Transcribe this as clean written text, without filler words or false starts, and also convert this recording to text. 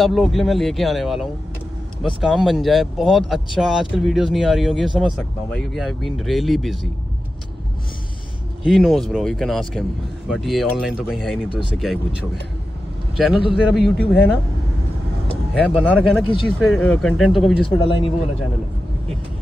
आप लोगों के लिए मैं लेके आने वाला हूँ, बस काम बन जाए। बहुत अच्छा। आजकल वीडियोस नहीं आ रही होंगी, समझ सकता हूँ भाई, क्योंकि I been really busy. He knows bro, you can ask him. But ये ऑनलाइन तो कहीं है ही नहीं, तो इससे क्या ही पूछोगे। चैनल तो तेरा भी यूट्यूब है ना, है बना रखा है ना किस चीज़ पे कंटेंट तो कभी जिस पे डाला ही नहीं, वो वाला चैनल है।